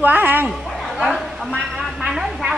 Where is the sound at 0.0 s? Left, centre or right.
Right.